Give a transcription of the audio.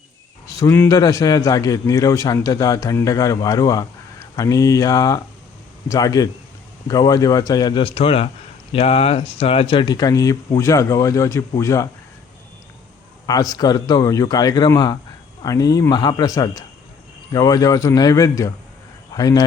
सुंदर अशा या जागेत नीरव शांतता, थंडगार वारवा आणि या जागेत गवळदेवाचा या जो स्थळ हा, या स्थळाच्या ठिकाणी ही पूजा, गवळदेवाची पूजा आज करतो. ह्यो कार्यक्रम हा आणि महाप्रसाद, गवळदेवाचो नैवेद्य. हय.